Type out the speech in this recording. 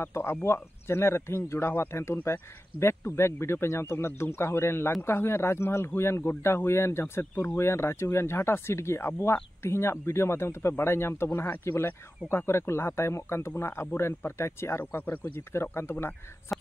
तो अबुआ चैनल रे तेहेᱧ जुड़ा हुआ तहन तबुन पे, back to back video पे ᱧᱟᱢ ᱛᱟᱵᱚᱱᱟ। ᱫᱩᱢᱠᱟ ᱦᱩᱭᱮᱱ, ᱞᱟᱝᱠᱟ ᱦᱩᱭᱮᱱ, ᱨᱟᱡᱽᱢᱟᱦᱟᱞ ᱦᱩᱭᱮᱱ, ᱜᱳᱰᱰᱟ ᱦᱩᱭᱮᱱ, ᱡᱟᱢᱥᱮᱫᱽᱯᱩᱨ ᱦᱩᱭᱮᱱ, ᱨᱟᱸᱪᱤ ᱦᱩᱭᱮᱱ, ᱡᱟᱦᱟᱸᱴᱟᱜ ᱥᱤᱴ ᱜᱮ ᱟᱵᱚᱣᱟᱜ ᱛᱮᱦᱮᱧᱟᱜ ᱵᱷᱤᱰᱤᱭᱳ ᱢᱟᱫᱽᱫᱷᱚᱢ ᱛᱮᱯᱮ ᱵᱟᱲᱟᱭ ᱧᱟᱢ ᱛᱟᱵᱚᱱᱟ ᱦᱟᱸᱜ ᱠᱤ ᱵᱚᱞᱮ ᱚᱠᱟ ᱠᱚᱨᱮ ᱠᱚ ᱞᱟᱦᱟ ᱛᱟᱭᱚᱢᱚᱜ ᱠᱟᱱ ᱛᱟᱵᱚᱱᱟ ᱟᱵᱚᱨᱮᱱ ᱯᱨᱚᱛᱭᱟᱥᱤ ᱟᱨ ᱚᱠᱟ ᱠᱚᱨᱮ ᱠᱚ ᱡᱤᱛᱠᱟᱹᱨᱚᱜ ᱠᱟᱱ ᱛᱟᱵᱚᱱᱟ।